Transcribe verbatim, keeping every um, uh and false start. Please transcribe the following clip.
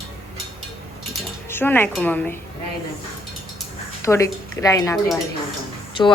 શું નાખ્યું મમ્મી? થોડીક રાઈ નાખવાની. જોવા.